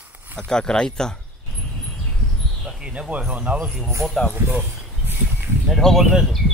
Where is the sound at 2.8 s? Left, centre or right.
Right.